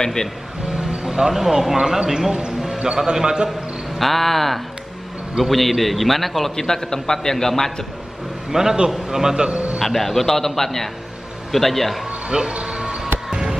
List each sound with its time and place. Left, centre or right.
0.0 s a man's voice: centre
1.3 s speech: centre
2.6 s a sound: centre
3.1 s a man's voice: centre
4.0 s a man's voice: centre
6.5 s a man's voice: centre
8.5 s speech: centre
9.8 s a man's voice: centre
12.3 s music: centre